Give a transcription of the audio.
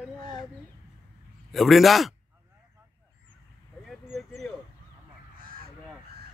எப்படின்னா?